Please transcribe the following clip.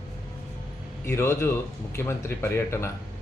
ఈరోజు ముఖ్యమంత్రి పర్యటన.